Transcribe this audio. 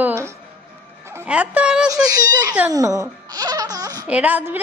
এত আনন্দ কিসের জন্য? এ রাত।